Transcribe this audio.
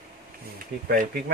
พลิกไปพลิกมา